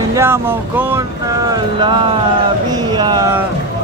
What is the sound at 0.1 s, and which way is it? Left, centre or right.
Speech, centre.